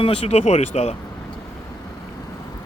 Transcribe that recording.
На світлофорі стала.